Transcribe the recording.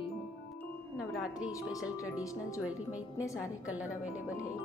हूँ। Navratri special traditional jewellery में इतने सारे कलर अवेलेबल है।